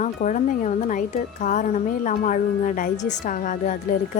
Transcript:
குழந்தைங்க வந்து நைட்டு காரணமே இல்லாமல் அழுவுங்க, டைஜஸ்ட் ஆகாது, அதில் இருக்க.